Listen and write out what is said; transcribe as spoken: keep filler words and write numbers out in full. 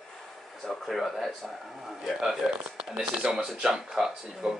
As I'll clear out there, it's like, ah, Yeah, perfect. And this is almost a jump cut, so you've got